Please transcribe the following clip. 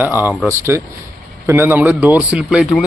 Armrest, പിന്നെ നമ്മൾ door സിൽ പ്ലേറ്റും കൂടി.